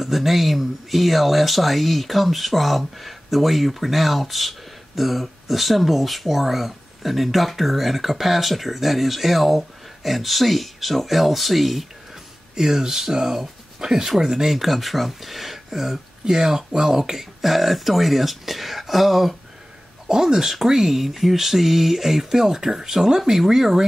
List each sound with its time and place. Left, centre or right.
0.0 s speech: centre
12.5 s speech: centre
20.1 s speech: centre